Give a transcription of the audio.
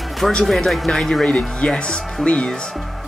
Virgil van Dijk, 90 rated. Yes, please.